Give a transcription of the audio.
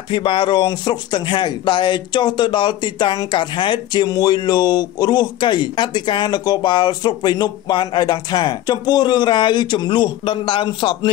ភិបាលរងស្រុកស្ទឹងហាវដែលចុះទៅដល់ទីតាំងកើតហេតុជាមួយលោករស់កៃអធិការនគរបាលស្រុកព្រៃនប់បានឲ្យដឹងថាចំពោះរឿងរ៉ាវចំនួនដណ្ដើមសព។